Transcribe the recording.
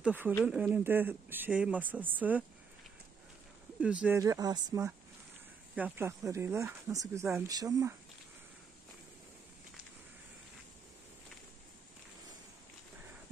Fırın önünde şey masası, üzeri asma yapraklarıyla nasıl güzelmiş ama.